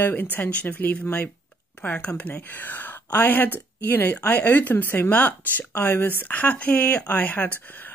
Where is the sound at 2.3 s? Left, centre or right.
Left.